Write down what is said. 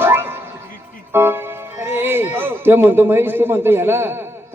अरे, ते म्हणतो म्हैस, तो म्हणतो याला.